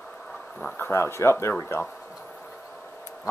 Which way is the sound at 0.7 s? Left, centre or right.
Left.